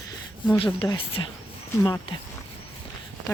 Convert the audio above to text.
Може, вдасться мати.